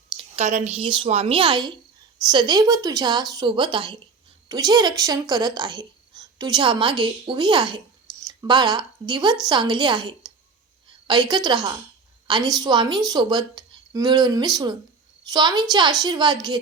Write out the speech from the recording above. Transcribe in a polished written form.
कारण ही स्वामी आई सदैव तुझ्या सोबत आहे, तुझे रक्षण करत आहे, तुझ्या मागे उभी आहे. बाळा, दिवस चांगले आहेत. ऐकत राहा आणि स्वामींसोबत मिळून मिसळून स्वामींचे आशीर्वाद घेत.